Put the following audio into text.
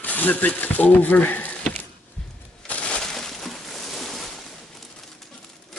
Flip it over.